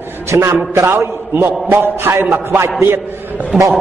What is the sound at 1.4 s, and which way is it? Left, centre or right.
A man's voice, right.